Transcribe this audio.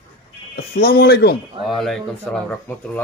আসসালামু আলাইকুম। ওয়ালাইকুম সালাম রহমতুল্লাহ।